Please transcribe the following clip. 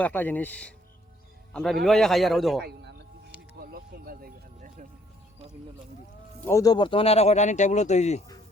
একটা জিনিস আমরা বিলুয়াইয়া খাই আর ও দেখো। ও তো বর্তমানে আর কয়টা টেবুলত তৈরি।